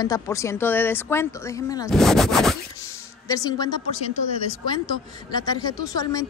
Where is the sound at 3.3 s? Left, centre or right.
Centre.